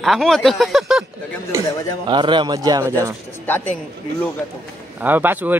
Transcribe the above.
આ શું હતું? તો કેમ છો બધા, મજામાં? અરે મજા મજામાં. સ્ટાર્ટિંગ લુક હતું. હવે પાછું.